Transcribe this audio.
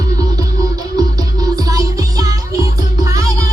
ใส่ไม่ยางทีมสุดท้ายแล้ว